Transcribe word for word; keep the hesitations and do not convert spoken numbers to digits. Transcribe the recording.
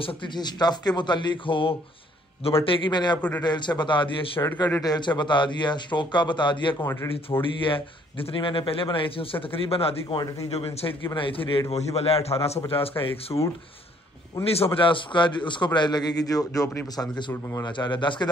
सकती थी, स्टफ़ के मुतल्लिक हो। दुपट्टे की मैंने आपको डिटेल से बता दिया, शर्ट का डिटेल से बता दिया, स्टॉक का बता दिया। क्वांटिटी थोड़ी है, जितनी मैंने पहले बनाई थी उससे तकरीबन आधी क्वांटिटी जो बिन सईद की बनाई थी। रेट वही वाला है, अठारह सौ पचास का एक सूट, उन्नीस सौ पचास का उसको प्राइस लगेगी जो जो अपनी पसंद के सूट मंगवाना चाह रहा है। दस के।